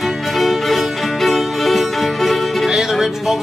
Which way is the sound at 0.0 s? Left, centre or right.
Centre.